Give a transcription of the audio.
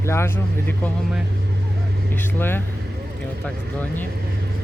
Пляжу, від якого ми йшли, і отак здалині.